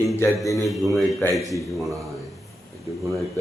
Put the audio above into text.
3-4 দিনের ঘুমের ক্রাইসিস মনে হয়, একটু ঘুমের।